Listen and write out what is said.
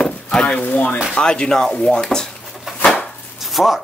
I want it. I do not want. Fuck.